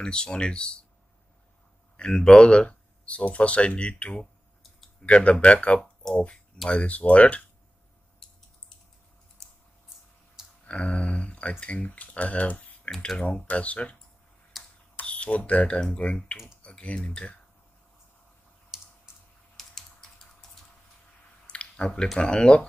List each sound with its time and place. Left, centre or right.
0.0 s speech: centre
2.0 s speech: centre
6.0 s speech: centre
6.7 s speech: left
9.4 s typing: centre
10.7 s speech: left
12.9 s speech: centre
13.2 s speech: left
14.5 s typing: centre
15.0 s speech: left
18.7 s typing: centre
19.5 s typing: centre
21.5 s a sound: centre
22.2 s speech: centre